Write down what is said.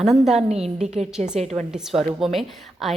ఆనందాన్ని ఇండికేట్ చేసేటువంటి స్వరూపమే ఆయన.